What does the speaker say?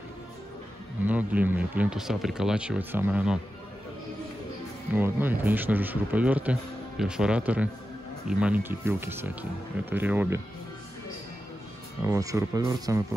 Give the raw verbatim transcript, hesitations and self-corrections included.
Но длинные. Плинтуса приколачивать самое оно. Вот. Ну и, конечно же, шуруповерты, перфораторы и маленькие пилки всякие. Это Риоби. Вот, шуруповерт самый.